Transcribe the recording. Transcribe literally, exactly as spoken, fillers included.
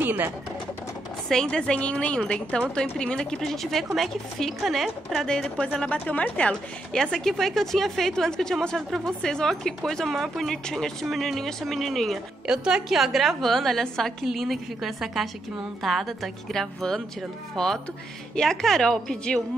Menina. Sem desenhinho nenhum. Então eu tô imprimindo aqui pra gente ver como é que fica, né? Pra daí depois ela bater o martelo. E essa aqui foi a que eu tinha feito antes, que eu tinha mostrado pra vocês. Ó, que coisa mais bonitinha esse menininho, essa menininha. Eu tô aqui, ó, gravando. Olha só que linda que ficou essa caixa aqui montada. Tô aqui gravando, tirando foto. E a Carol pediu